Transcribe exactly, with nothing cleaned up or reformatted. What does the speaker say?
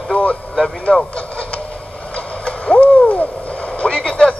Do it, let me know. Woo! Where you get that?